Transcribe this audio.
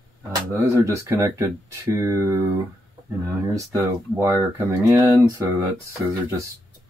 Those are just connected to, you know, here's the wire coming in, so those are just